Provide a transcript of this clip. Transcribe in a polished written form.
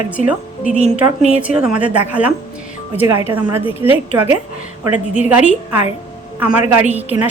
লাগছিল। দিদি এনটর্ক নিয়েছিল, তোমাদের দেখালাম। ওই যে গাড়িটা তোমরা দেখলে একটু আগে, ওটা দিদির গাড়ি। আর আমার গাড়ি কেনার।